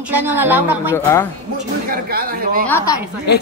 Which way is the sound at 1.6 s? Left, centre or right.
Right.